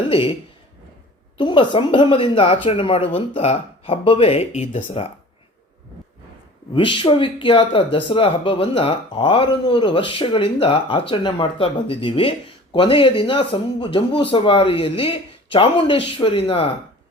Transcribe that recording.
ತುಂಬ ಸಂಭ್ರಮದಿಂದ ಆಚರಣೆ ಮಾಡುವಂಥ ಹಬ್ಬವೇ ಈ ದಸರಾ. ವಿಶ್ವವಿಖ್ಯಾತ ದಸರಾ ಹಬ್ಬವನ್ನು 600 ವರ್ಷಗಳಿಂದ ಆಚರಣೆ ಮಾಡ್ತಾ ಬಂದಿದ್ದೀವಿ. ಕೊನೆಯ ದಿನ ಜಂಬೂ ಸವಾರಿಯಲ್ಲಿ ಚಾಮುಂಡೇಶ್ವರಿನ.